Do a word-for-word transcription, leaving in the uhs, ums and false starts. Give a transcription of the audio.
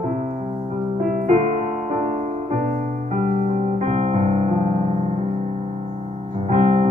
(no speech)